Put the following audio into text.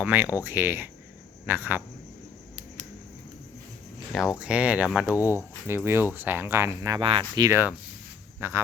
ไม่โอเค นะครับ เดี๋ยวโอเค เดี๋ยวมาดูรีวิวแสงกันหน้าบ้านที่เดิม นะครับ